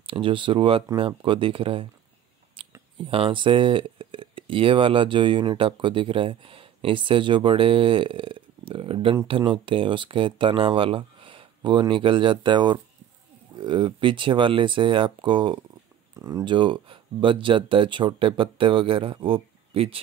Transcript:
जो शुरुआत में आपको दिख रहा है। यहाँ से ये वाला जो यूनिट आपको दिख रहा है, इससे जो बड़े डंठन होते हैं उसके तना वाला वो निकल जाता है और पीछे वाले से आपको जो बच जाता है छोटे पत्ते वगैरह वो पीछे।